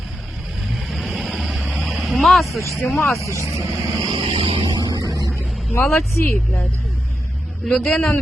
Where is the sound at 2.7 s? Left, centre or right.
Centre.